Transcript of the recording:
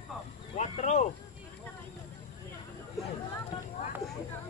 Quatro.